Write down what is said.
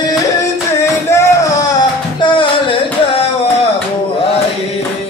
Itinda, nale jawabu.